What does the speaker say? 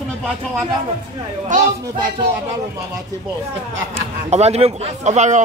Ɔbantumi ɔfa.